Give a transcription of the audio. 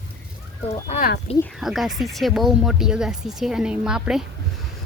તો આ આપણી અગાસી છે, બહુ મોટી અગાસી છે અને એમાં આપણે